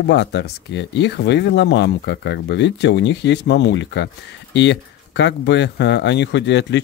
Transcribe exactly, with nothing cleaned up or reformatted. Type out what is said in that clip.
Инкубаторские. Их вывела мамка, как бы. Видите, у них есть мамулька. И как бы они хоть и отличаются,